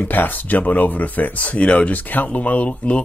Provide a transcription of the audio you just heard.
Empaths jumping over the fence. You know, just count my little